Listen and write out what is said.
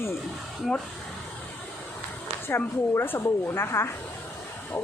งด แชมพูและสบู่นะคะ